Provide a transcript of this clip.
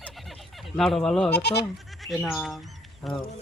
নাওটা ভালো হবে তো? এ না। হ্যাঁ।